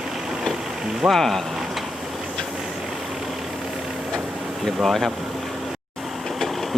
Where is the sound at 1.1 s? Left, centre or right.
Centre.